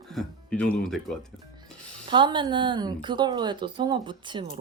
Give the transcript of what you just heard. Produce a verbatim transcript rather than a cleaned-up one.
이 정도면 될 것 같아요. 음. 다음에는 그걸로 해도 송어 무침으로.